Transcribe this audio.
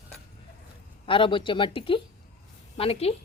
అరబొచ్చ మట్టికి మనకి.